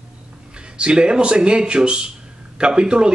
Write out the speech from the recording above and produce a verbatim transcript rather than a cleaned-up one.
Si leemos en Hechos, capítulo